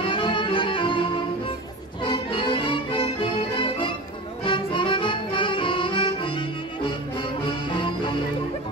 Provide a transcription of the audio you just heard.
(no speech)